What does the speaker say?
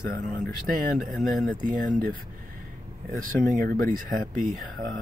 that I don't understand. And then at the end, if assuming everybody's happy,